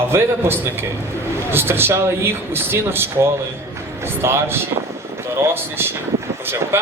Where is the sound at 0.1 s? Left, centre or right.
Right.